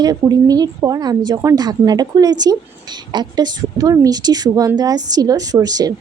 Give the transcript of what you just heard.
20 minute পর আমি যখন ঢাকনাটা খুলেছি, একটা সুন্দর মিষ্টি সুগন্ধ আসছিল সর্ষের।